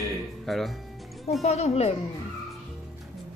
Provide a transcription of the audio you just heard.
係咯。個花都好靚喎。